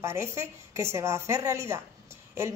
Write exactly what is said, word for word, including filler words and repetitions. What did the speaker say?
Parece que se va a hacer realidad. El